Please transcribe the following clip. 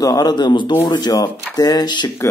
Aradığımız doğru cevap D şıkkı.